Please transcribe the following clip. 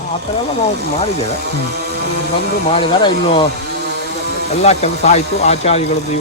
ಆ ಥರ ಎಲ್ಲ ನಾವು ಮಾಡಿದ್ದೇವೆ. ಬಂದು ಮಾಡಿದ್ದಾರೆ. ಇನ್ನು ಎಲ್ಲ ಕೆಲಸ ಆಯಿತು ಆಚಾರಿಗಳದ್ದು.